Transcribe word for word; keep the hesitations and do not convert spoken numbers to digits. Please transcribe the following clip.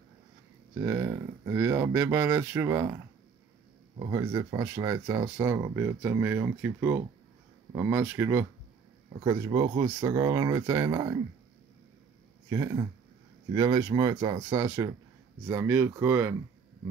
שהביא הרבה בעלי תשובה. אוי, איזה פשלה הייתה עכשיו, הרבה יותר מיום כיפור. ממש כאילו, הקדוש ברוך הוא סגר לנו את העיניים. כן, כדי לשמוע את ההרצאה של זמיר כהן.